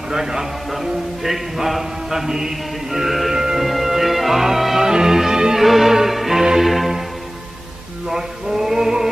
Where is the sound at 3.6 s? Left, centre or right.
Centre.